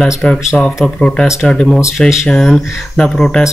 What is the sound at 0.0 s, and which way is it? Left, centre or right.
Speech, centre.